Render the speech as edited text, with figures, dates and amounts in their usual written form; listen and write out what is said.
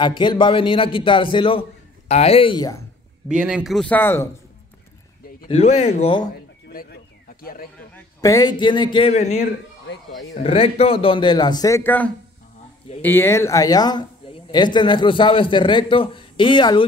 Aquel va a venir a quitárselo a ella. Vienen cruzados. Luego, Pey tiene que venir recto donde la seca y él allá. Este no es cruzado, este es recto. Y al